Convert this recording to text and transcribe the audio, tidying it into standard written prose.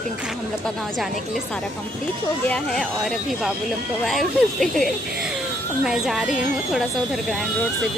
था हम लोग का गांव जाने के लिए सारा कंप्लीट हो गया है और अभी बाबू लोग को बाय बोलते हुए मैं जा रही हूँ थोड़ा सा उधर ग्रैंड रोड से भी।